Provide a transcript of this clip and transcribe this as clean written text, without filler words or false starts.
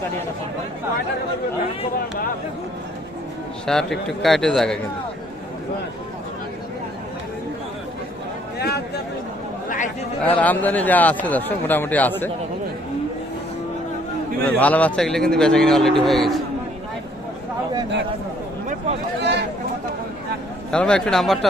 Shirt একটু কাটে জায়গা কিন্তু। আর আমদানি যা আছে দর্শক মোটামুটি আছে, তবে ভালো বাচ্চাগুলো কিন্তু বেচা কিনে অলরেডি হয়ে গেছে। তাহলে একটু নাম্বারটা।